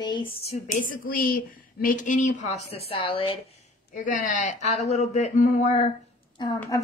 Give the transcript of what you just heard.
Base to basically make any pasta salad. You're gonna add a little bit more of